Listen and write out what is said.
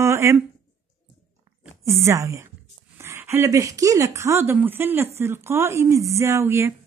القائم الزاوية. هلا بحكي لك هذا مثلث القائم الزاوية.